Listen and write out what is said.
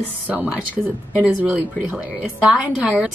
So much because it is really pretty hilarious. That entire